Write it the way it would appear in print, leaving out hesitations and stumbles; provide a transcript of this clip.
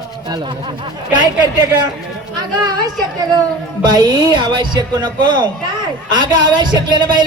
काय करते का? अगं, आवश्यक ग. बाई, आवाज शकू नको. काय? अगं, आवाज शकले ना बाई.